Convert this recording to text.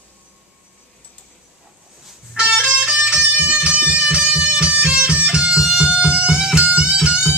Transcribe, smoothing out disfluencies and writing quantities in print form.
(no speech)